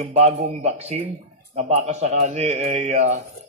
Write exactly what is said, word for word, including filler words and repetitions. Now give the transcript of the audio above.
Yung bagong vaccine na baka sakali ay uh,